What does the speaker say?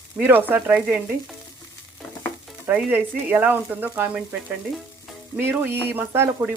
మీరు ఒకసారి ట్రై చేయండి. ట్రై చేసి ఎలా ఉంటుందో కామెంట్ పెట్టండి. మీరు ఈ మసాలా పొడి.